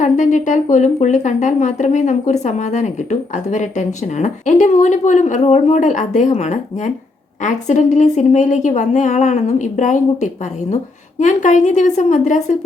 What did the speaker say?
Content ഇട്ടാൽ പോലും പുള്ളി കണ്ടാൽ മാത്രമേ നമുക്കൊരു സമാധാനം കിട്ടൂ. അതുവരെ ടെൻഷനാണ്. എന്റെ മോന് പോലും റോൾ മോഡൽ അദ്ദേഹമാണ്. ഞാൻ ആക്സിഡന്റലി സിനിമയിലേക്ക് വന്നയാളാണെന്നും ഇബ്രാഹിംകുട്ടി പറയുന്നു. ഞാൻ കഴിഞ്ഞ ദിവസം മദ്രാസിൽ